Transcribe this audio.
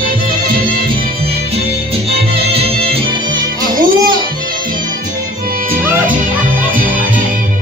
¡Ajúa!